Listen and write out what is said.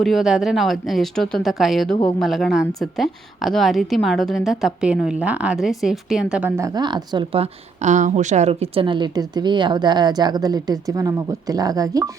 ಉರಿಯೋದಾದರೆ ನಾವು ಎಷ್ಟೊತ್ತಂತ ಕಾಯೋದು, ಹೋಗಿ ಮಲಗೋಣ ಅನಿಸುತ್ತೆ. ಅದು ಆ ರೀತಿ ಮಾಡೋದ್ರಿಂದ ತಪ್ಪೇನೂ ಇಲ್ಲ. ಆದರೆ ಸೇಫ್ಟಿ ಅಂತ ಬಂದಾಗ ಅದು ಸ್ವಲ್ಪ ಹುಷಾರು. ಕಿಚನಲ್ಲಿ ಇಟ್ಟಿರ್ತೀವಿ, ಯಾವ ಜಾಗದಲ್ಲಿ ಇಟ್ಟಿರ್ತೀವೋ ನಮಗೆ ಗೊತ್ತಿಲ್ಲ. ಹಾಗಾಗಿ.